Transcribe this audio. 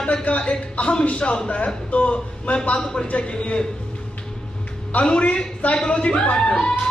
नाटक का एक अहम हिस्सा होता है, तो मैं पात्र परिचय के लिए अनुरी साइकोलॉजी डिपार्टमेंट।